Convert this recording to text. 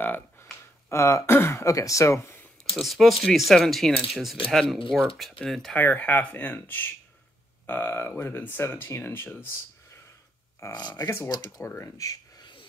That. Okay, so it's supposed to be 17 inches. If it hadn't warped an entire half inch, it would have been 17 inches. I guess it warped a quarter inch.